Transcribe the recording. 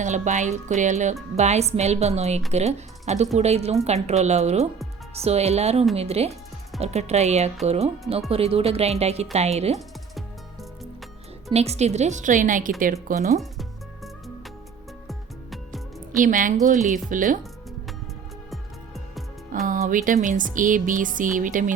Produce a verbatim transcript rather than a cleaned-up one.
ಬಾಯಿ ಕುರಿಯಲ್ಲ ಬಾಯಿ ಸ್ಮೆಲ್ ಬಂದು ಇಕ್ಕರು ಅದು ಕೂಡ ಇದ್ಲು ಕಂಟ್ರೋಲ್ ಅವರು. ಸೊ ಎಲ್ಲರೂ ಇದ್ರೆ ಅವ್ರಕ ಟ್ರೈ ಹಾಕೋರು ನೋಕೋರು. ಇದು ಕೂಡ ಗ್ರೈಂಡ್ ಹಾಕಿ ತಾಯಿರು. ನೆಕ್ಸ್ಟ್ ಇದ್ರೆ ಸ್ಟ್ರೈನ್ ಹಾಕಿ ತೆಡ್ಕೊನು. ಈ mango ಲೀಫ್ಲು vitamins A, B, C, vitamin.